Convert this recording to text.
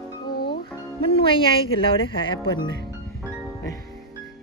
โอ้ มันหน่วยใหญ่ขึ้นแล้วเด้อค่ะ แอปเปิลนะ